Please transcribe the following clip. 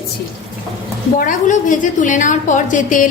বড়াগুলো ভেজে তুলে নেওয়ার পর যে তেল